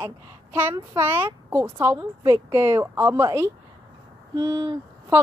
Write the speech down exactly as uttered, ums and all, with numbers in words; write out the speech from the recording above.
Khám phá cuộc sống Việt kiều ở Mỹ. Phần.